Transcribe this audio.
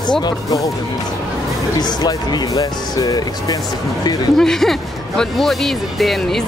It's not golden. It's slightly less expensive material. But what is it then? Is